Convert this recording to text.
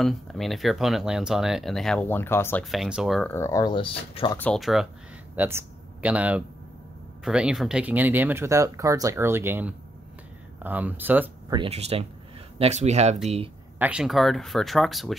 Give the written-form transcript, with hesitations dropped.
I mean, if your opponent lands on it and they have a one cost like Fangzor or Arliss, Trox Ultra, that's gonna prevent you from taking any damage without cards like early game. So that's pretty interesting. Next, we have the action card for Trox, which